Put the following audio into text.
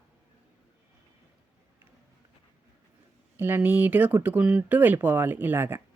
ఇలా నీట్గా కుట్టుకుంటూ వెళ్ళిపోవాలి ఇలాగా.